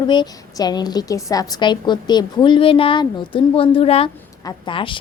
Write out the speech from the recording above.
চ্যানেলটিকে সাবস্ক্রাইব করতে ভুলবে না নতুন বন্ধুরা। আর তার